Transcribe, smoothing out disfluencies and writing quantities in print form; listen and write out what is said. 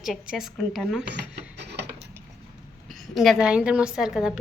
Check చేసుకుంటాను. ఇంకా సాయంత్రం వస్తారు కదా.